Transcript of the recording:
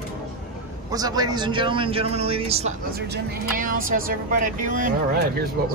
What's up, ladies and gentlemen, gentlemen and ladies, Slot Lizards in the house. How's everybody doing? All right, here's what we're